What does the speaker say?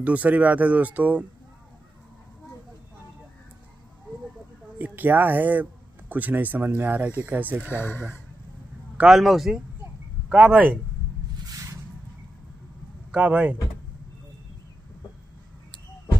दूसरी बात है दोस्तों, ये क्या है कुछ नहीं समझ में आ रहा है कि कैसे क्या होगा। काल मौसी का भाई, का भाई?